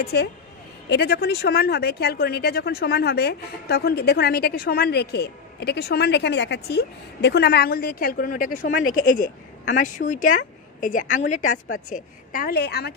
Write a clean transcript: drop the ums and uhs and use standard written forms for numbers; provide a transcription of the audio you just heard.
এটা যখনই সমান হবে, খেয়াল করুন, এটা যখন সমান হবে তখন দেখুন আমি এটাকে সমান রেখে আমি দেখাচ্ছি। দেখুন আমার আঙুল দিয়ে খেয়াল করুন, ওটাকে সমান রেখে এই যে আমার সুইটা এই যে আঙুলে টাচ পাচ্ছে, তাহলে আমাকে।